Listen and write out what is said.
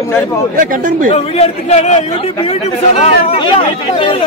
கட்டன்பு. YouTube.